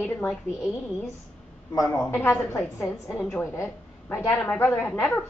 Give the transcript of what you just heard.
In like the 80s My mom and hasn't played since and enjoyed it. My dad and my brother have never